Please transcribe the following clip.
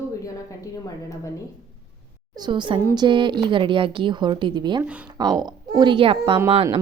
ವಿಡಿಯೋನ ಕಂಟಿನ್ಯೂ ಮಾಡೋಣ ಬನ್ನಿ. ಸೊ ಸಂಜೆ ಈಗ ರೆಡಿಯಾಗಿ ಹೊರಟಿದ್ವಿ ಊರಿಗೆ. ಅಪ್ಪ ಅಮ್ಮ.